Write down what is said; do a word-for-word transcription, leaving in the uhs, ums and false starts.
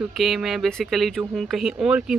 क्योंकि मैं बेसिकली जो हूँ कहीं और की।